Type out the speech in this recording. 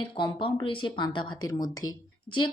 Compound রয়েছে পান্তা ভাতের মধ্যে। যে।